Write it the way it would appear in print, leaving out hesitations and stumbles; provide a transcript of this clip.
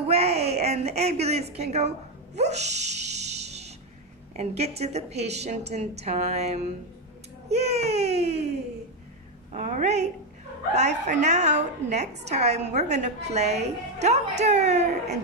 Way and the ambulance can go whoosh and get to the patient in time. Yay! All right, bye for now. Next time we're going to play doctor and